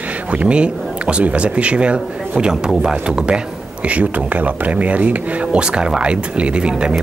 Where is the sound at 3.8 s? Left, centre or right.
Right.